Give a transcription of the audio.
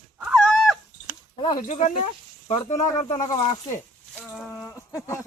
એટલે હજુ કર ને, પડતું ના કરતો, નકર વાગશે.